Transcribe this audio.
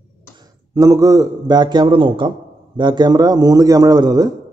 നമുക്ക് back camera നോക്കാം. Back camera 3 camera വരുന്നത്.